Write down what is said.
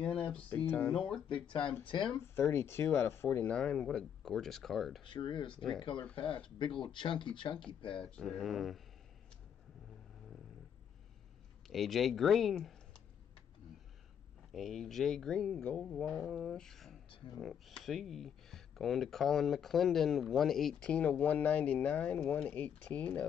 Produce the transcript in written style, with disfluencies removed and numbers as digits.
NFC Big time. North. Big time Tim. 32 out of 49. What a gorgeous card. Sure is. Three color patch. Big old chunky, chunky patch there. Mm-hmm. AJ Green. AJ Green, gold wash. Let's see. Going to Colin McClendon, 118 of 199. 118 of